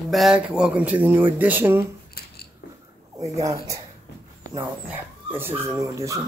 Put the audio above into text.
Back, welcome to the new edition. We got, no, this is the new edition.